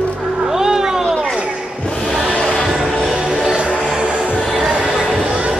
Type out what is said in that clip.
No!